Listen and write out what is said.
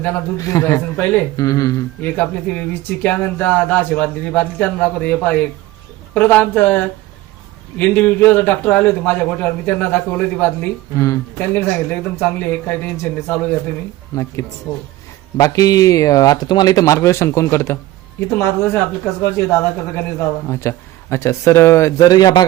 त्यांना दूध घेऊन जायचं ना पहिले. हम्म, हम्म, हम्म. एक आपली ती 20ची कॅन आणि 10ची बादली, ती बादली त्यांना दाखवते, हे पहा एक. परत आमचा इंडिव्हिज्युअल डॉक्टर आले होते माझ्या गोट्यावर, मी त्यांना दाखवलं ती बादली. त्यांनी सांगितलं एकदम चांगली आहे, काही टेन्शन नाही, चालू द्या तुम्ही. नक्कीच. हो. बाकी आता तुम्हाला इथं मार्गदर्शन कोण करतं? इथं मार्गदर्शन आपले कसगावचे दादा करतात, गणेश दादा. अच्छा, सर, जर या भागात.